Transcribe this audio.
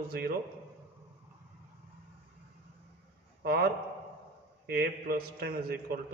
0 or a plus 10 is equal to.